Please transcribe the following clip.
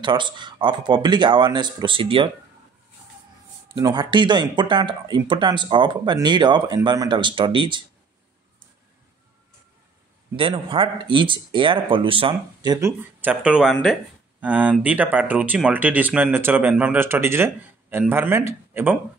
Methods of public awareness procedure. Then what is the importance of ବା need of environmental studies? Then what is air pollution? ଯେହେତୁ chapter ୱାନ୍ରେ ଦୁଇଟା part ରହୁଛି, multi disciplinary nature of environmental ଷ୍ଟଡ଼ିଜ୍ରେ environment ଏବଂ।